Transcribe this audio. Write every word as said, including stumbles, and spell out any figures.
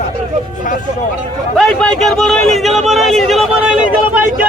এই পাইকার বড় ইলিশ গেল, বড় ইলিশ গেল, বড় ইলিশ গেল পাইকার।